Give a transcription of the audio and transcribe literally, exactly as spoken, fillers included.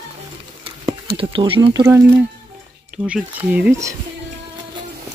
Это тоже натуральные. Тоже девять.